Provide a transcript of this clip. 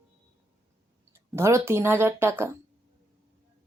ধরো 3000 টাকা।